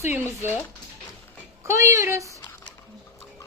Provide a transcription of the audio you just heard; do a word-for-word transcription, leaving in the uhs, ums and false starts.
Suyumuzu koyuyoruz.